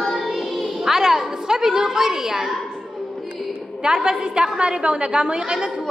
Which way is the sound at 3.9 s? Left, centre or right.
Right.